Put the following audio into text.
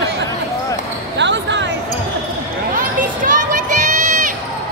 That was nice. Be strong with it!